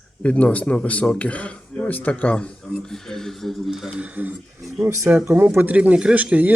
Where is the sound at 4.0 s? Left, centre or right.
Right.